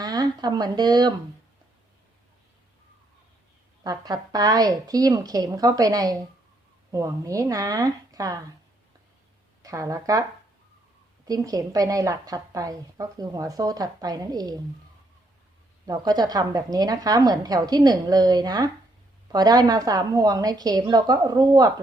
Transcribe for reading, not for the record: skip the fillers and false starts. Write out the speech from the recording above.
ทำเหมือนเดิม หลักถัดไปทิ่มเข็มเข้าไปใน ห่วงนี้นะค่ะ ค่ะแล้วก็ ทิ่มเข็มไปในหลักถัดไปก็คือหัวโซ่ถัดไปนั่นเอง เราก็จะทำแบบนี้นะคะเหมือนแถวที่1เลยนะ พอได้มา3ห่วงในเข็มเราก็รวบ